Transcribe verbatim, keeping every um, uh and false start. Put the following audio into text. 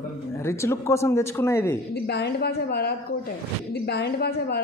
Rich look కోసం తెచ్చుకున్నా ఇది. ఇది బ్యాండ్ బాజా బారాత్ కోట్. ఇది బ్యాండ్ బాజా.